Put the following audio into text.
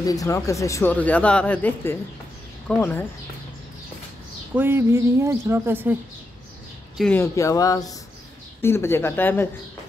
झरोखे से शोर ज़्यादा आ रहा है, देखते हैं कौन है। कोई भी नहीं है। झरोखे से चिड़ियों की आवाज़। 3 बजे का टाइम है।